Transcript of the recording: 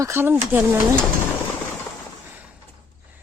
Bakalım, gidelim hemen.